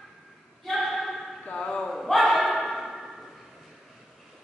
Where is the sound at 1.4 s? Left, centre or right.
Centre.